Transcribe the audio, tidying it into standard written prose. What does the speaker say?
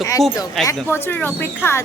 তো খুব একদম এক বছরের অপেক্ষা।